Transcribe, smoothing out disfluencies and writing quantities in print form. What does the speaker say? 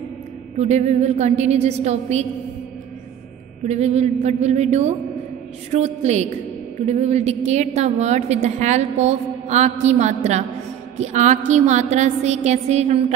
Today we will continue this topic. Today we will, what will we do? Shrutlekh. Today we will dictate the word with the help of आ की मात्रा। कि आ की मात्रा से कैसे हम।